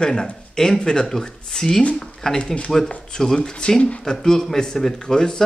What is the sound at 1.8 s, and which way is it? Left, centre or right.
Speech, left.